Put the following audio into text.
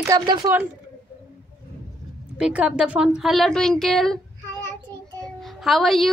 Pick up the phone. Pick up the phone. Hello, Twinkle. Hello, Twinkle. How are you?